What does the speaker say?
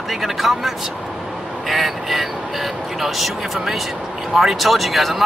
Think in the comments and you know, shoot information. I already told you guys, I'm not.